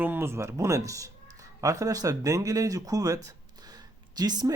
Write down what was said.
Durumumuz var. Bu nedir? Arkadaşlar, dengeleyici kuvvet cisme